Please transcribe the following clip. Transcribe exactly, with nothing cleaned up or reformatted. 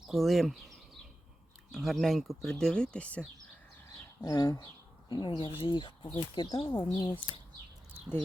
Коли гарненько придивитися, е, ну, я вже їх повикидала, ну ось.